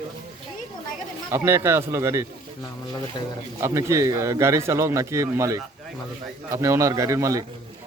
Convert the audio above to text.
আপনি একাই আসলো গাড়ি? না, আমার লগে ড্রাইভার আছে। আপনি কি গাড়ি চালক নাকি মালিক? মালিক। আপনি ওনার গাড়ির মালিক?